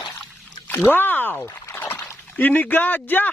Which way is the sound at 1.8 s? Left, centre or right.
Left.